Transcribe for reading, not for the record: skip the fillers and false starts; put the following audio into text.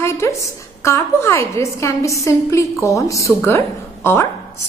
Carbohydrates can be simply called sugar or